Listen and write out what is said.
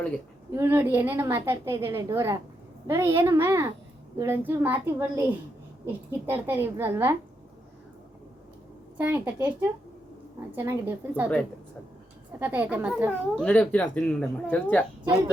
ಇವಳು ನೋಡಿ ಏನೇನೋ ಮಾತಾಡ್ತಾ ಇದ್ದಾಳೆ. ಡೋರಾ, ಡೋರಾ ಏನಮ್ಮ? ಇವಳೊಂಚೂರು ಮಾತಿಗೆ ಬರಲಿ, ಎಷ್ಟು ಕಿತ್ತಾಡ್ತಾರೆ ಇಬ್ರು ಅಲ್ವಾ? ಚೆನ್ನಾಗಿತ್ತ ಟೇಸ್ಟು? ಚೆನ್ನಾಗಿದೆ ಫ್ರೆಂಡ್ಸ್. ಸೂಪರ್ ಐತೆ, ಸಾಕು. ಸಖತ್ತೈತೆ ಮಾತ್ರ. ನೋಡಿ, ತಿನ್ನ ತಿನ್ನು ನೋಡಮ್ಮ, ಚಲ್ತ್ಯಾ.